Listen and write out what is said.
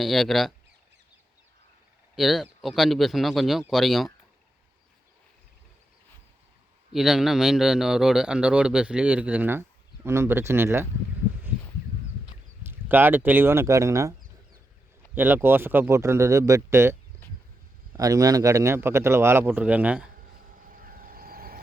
ஏக்கரா. இதை உட்காந்து பேசணுன்னா கொஞ்சம் குறையும். இதாங்கண்ணா மெயின் ரோடு. அந்த ரோடு பேஸ்லேயே இருக்குதுங்கண்ணா, ஒன்றும் பிரச்சனை இல்லை. காடு தெளிவான காடுங்கண்ணா. எல்லாம் கோசக்காய் போட்டிருந்தது, பெட்டு அருமையான காடுங்க. பக்கத்தில் வாழை போட்டிருக்காங்க.